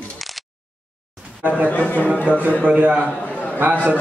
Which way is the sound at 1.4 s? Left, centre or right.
Right.